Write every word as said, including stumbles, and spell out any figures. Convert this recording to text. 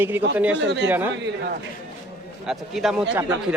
বিক্রি করতে নিয়ে আসছেন ক্ষীরা না? আচ্ছা, কি দাম হচ্ছে আপনার ক্ষীরা?